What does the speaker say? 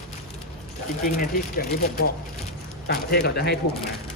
จริงๆเนี่ยที่อย่างที่ผมบอก ต่างประเทศเขาจะให้ถุงนะ